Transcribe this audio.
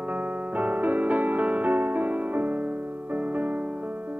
(no speech)